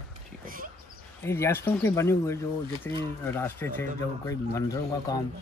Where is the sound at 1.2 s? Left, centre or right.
Centre.